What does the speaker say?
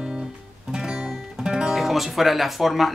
Es como si fuera la forma,